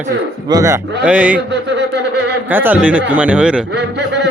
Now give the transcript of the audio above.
बघा. ऐ, काय चाललंय नक्की माने? होय र.